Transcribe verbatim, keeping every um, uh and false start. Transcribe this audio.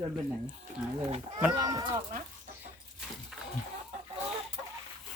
ดินไปไหนหายเลย มัน ระวังมันออกนะ